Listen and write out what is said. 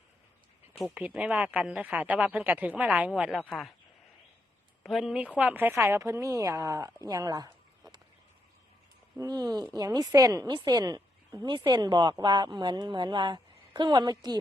ถูกผิดไม่ว่ากันนะคะแต่ว่าเพิ่นกระถึกมาหลายงวดแล้วค่ะ เพิ่นมีความคล้ายๆว่าเพิ่นมีหยังล่ะ มีหยังมีเส้นบอกว่าเหมือนว่าคืองวดเมื่อกี้